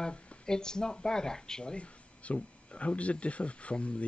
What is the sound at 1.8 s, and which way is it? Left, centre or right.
Speech, left.